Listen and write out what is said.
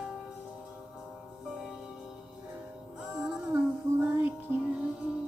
Love like you.